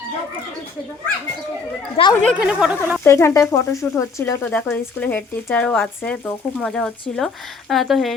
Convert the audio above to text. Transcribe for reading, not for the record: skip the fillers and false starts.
যাও যে ওইখানে ফটো তোলা। তো এখানটায় ফটোশ্যুট হচ্ছিল। তো দেখো স্কুলে হেড টিচারও আছে, তো খুব মজা হচ্ছিল। তো।